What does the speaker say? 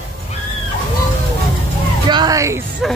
Guys!